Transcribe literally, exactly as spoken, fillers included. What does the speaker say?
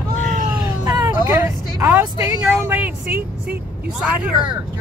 Oh, okay. Oh, stay, oh, stay in your own lane. See, see, you saw it here.